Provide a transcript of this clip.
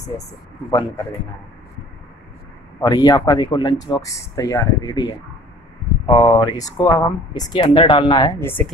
ऐसे बंद कर देना है। और ये आपका देखो लंच बॉक्स तैयार है, रेडी है। और इसको अब हम इसके अंदर डालना है, जिससे कि।